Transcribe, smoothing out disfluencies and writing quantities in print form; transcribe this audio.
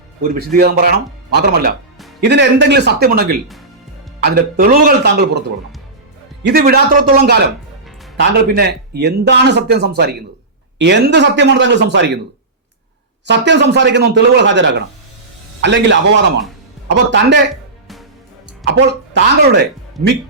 ഒരു വിശദീകരണം പറയണം. മാത്രമല്ല, ഇതിന് എന്തെങ്കിലും സത്യമുണ്ടെങ്കിൽ അതിന്റെ തെളിവുകൾ താങ്കൾ പുറത്തുവിടണം. ഇത് വിടാത്തിടത്തോളം കാലം താങ്കൾ പിന്നെ എന്താണ് സത്യം സംസാരിക്കുന്നത്? എന്ത് സത്യമാണ് താങ്കൾ സംസാരിക്കുന്നത്? സത്യം സംസാരിക്കുന്ന തെളിവുകൾ ഹാജരാക്കണം, അല്ലെങ്കിൽ അപവാദമാണ്. അപ്പോൾ താങ്കളുടെ മിക്ക